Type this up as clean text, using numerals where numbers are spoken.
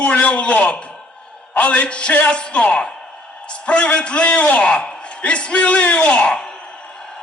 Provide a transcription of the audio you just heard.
Куля в лоб. Але чесно, справедливо і сміливо.